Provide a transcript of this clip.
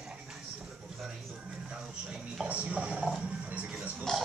Reportar a indocumentados a inmigración. Parece que las cosas.